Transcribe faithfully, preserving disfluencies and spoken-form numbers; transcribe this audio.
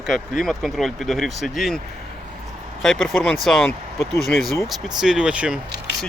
Клімат-контроль, підогрів сидінь, High Performance Sound, потужний звук з підсилювачем. Всі.